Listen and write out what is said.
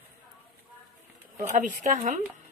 तो अब इसका हम